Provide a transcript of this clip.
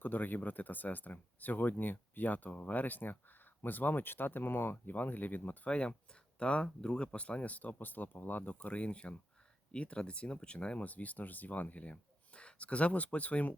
Дорогі брати та сестри, сьогодні, 5 вересня, ми з вами читатимемо Євангеліє від Матфея та друге послання святого апостола Павла до Коринфян. І традиційно починаємо, звісно ж, з Євангелія. Сказав Господь своїм